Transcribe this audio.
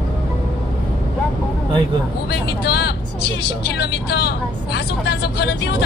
아이고. 500m 앞 70km 과속 단속하는데요.